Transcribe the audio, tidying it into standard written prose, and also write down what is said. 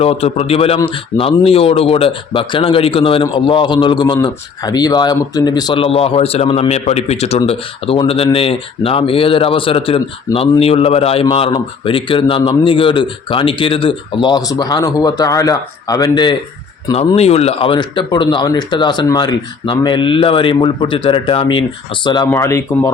പ്രതിഫലം നന്ദിയോടുകൂടെ ഭക്ഷണം കഴിക്കുന്നവനും അള്ളാഹു നൽകുമെന്ന് ഹബീബായ മുത്തുനബി സല്ലല്ലാഹു അലൈഹി വസല്ലം നമ്മെ പഠിപ്പിച്ചിട്ടുണ്ട്. അതുകൊണ്ട് തന്നെ നാം ഏതൊരവസരത്തിലും നന്ദിയുള്ളവരായി മാറണം. ഒരിക്കലും നാം നന്ദികേട് കാണിക്കരുത്. അള്ളാഹു സുബ്ഹാനഹു വ തആല അവന്റെ നന്ദിയുള്ള, അവനിഷ്ടപ്പെടുന്ന അവന്റെ ഇഷ്ടദാസന്മാരിൽ നമ്മെ എല്ലാവരെയും ഉൾപ്പെടുത്തി തരട്ടെ. ആമീൻ. അസ്സലാമു അലൈക്കും.